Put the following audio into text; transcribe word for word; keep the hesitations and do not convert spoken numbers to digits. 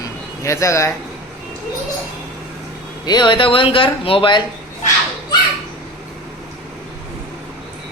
ह्याचा काय? हे होता, बंद कर मोबाईल.